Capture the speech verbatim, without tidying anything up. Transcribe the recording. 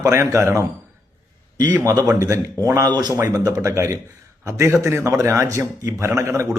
പറയാൻ കാരണം, ഈ മതപണ്ഡിതൻ ഓണാഘോഷവുമായി ബന്ധപ്പെട്ട കാര്യം, അദ്ദേഹത്തിന് നമ്മുടെ രാജ്യം ഈ ഭരണഘടന കൊടു.